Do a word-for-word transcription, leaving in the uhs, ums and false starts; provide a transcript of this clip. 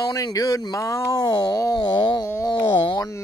Morning, good morning.